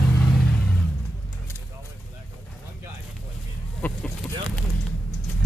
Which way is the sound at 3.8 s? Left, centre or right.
Left.